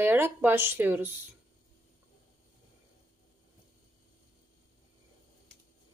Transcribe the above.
Başlıyoruz.